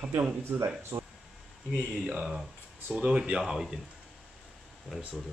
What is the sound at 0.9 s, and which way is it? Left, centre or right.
Speech, right.